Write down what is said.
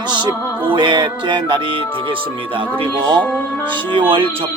75회째 날이 되겠습니다. 그리고 10월 첫